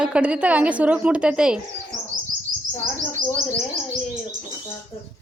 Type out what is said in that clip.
ಕಡ್ದಿತ್ತಾಗ ಹಂಗೆ ಸುರುಕ್ ಮುಟ್ತೈತೆ. ಹೋದ್ರೆ.